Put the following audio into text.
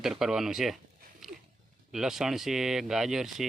કરવાનું છે. લસણ છે, ગાજર છે.